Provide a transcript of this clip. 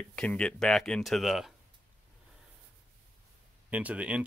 Can get back into the